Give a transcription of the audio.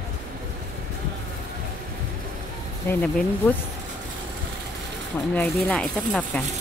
Đây là bến bus. Mọi người đi lại tấp nập cả.